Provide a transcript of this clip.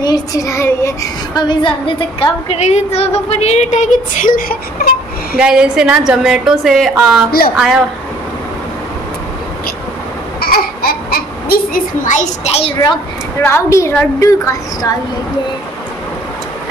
पनीर चुरा रही है। अभी सामने तक काम कर रही थी तो पनीर उठा के चला। गाइस ऐसे ना जोमेटो से आया। This is my style, rowdy Raddu का स्टाइल है ये।